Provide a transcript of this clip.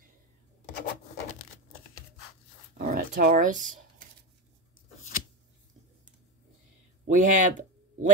All right, Taurus. We have